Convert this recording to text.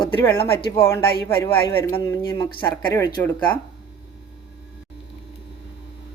ഒത്തിരി വെള്ളം വറ്റി പോകണ്ട. ഈ പരുവായി വരുമ്പം ഇനി നമുക്ക് ശർക്കര ഒഴിച്ചു കൊടുക്കാം.